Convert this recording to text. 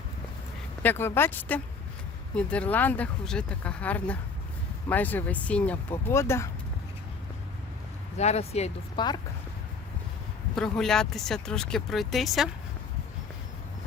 Як ви бачите, в Нідерландах вже така гарна майже весіння погода. Зараз я йду в парк прогулятися, трошки пройтися.